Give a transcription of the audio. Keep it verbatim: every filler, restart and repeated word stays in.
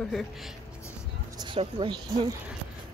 Stuff right here.